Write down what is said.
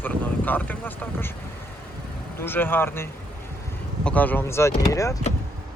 Дверної карти в нас також дуже гарний. Покажу вам задній ряд.